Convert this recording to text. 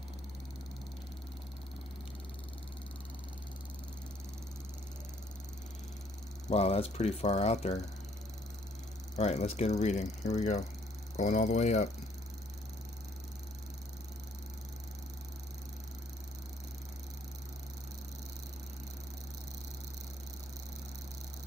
Wow, that's pretty far out there. All right, let's get a reading. Here we go. Going all the way up.